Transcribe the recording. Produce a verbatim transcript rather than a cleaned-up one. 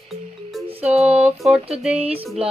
So, for today's vlog,